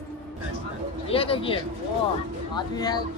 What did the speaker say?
ये देखिए वो आदमी है।